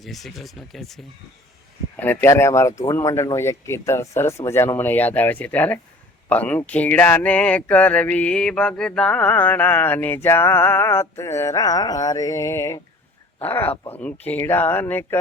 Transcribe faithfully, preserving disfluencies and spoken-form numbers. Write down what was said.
જય શ્રી કૃષ્ણ કે છે. અને ત્યારે અમારા ધૂન મંડળનું એક કીર્તન સરસ મજાનું મને યાદ આવે છે. ત્યારે પંખીડાને કરવી બગદાણાની જાતરા રે, હા, પંખીડાને.